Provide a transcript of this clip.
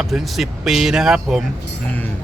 ถึง 10 ปีนะครับผม